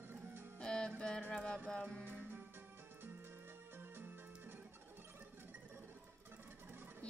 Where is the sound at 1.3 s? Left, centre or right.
Centre.